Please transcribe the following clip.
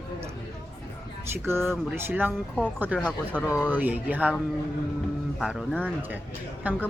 지금 우리 신랑 coworker들하고 서로 얘기한 바로는 이제 현금.